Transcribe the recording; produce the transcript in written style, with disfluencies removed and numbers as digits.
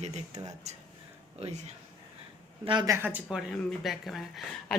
যে দেখতে পাচ্ছ, ওই যে দাও দেখাচ্ছি পরে আমি ব্যাক ক্যামেরা। আর।